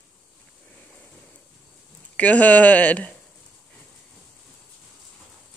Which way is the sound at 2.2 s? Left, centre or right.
Centre.